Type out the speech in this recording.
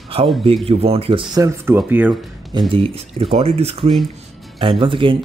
how big you want yourself to appear in the recorded screen. And once again,